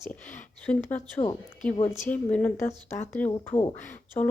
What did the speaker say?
শুনতে পাচ্ছ কি বলছে বিনোদ দাস? তাড়াতাড়ি উঠো, চলো।